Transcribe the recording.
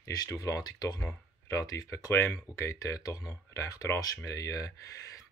Ist die Aufladung doch noch relativ bequem und geht doch noch recht rasch. Wir haben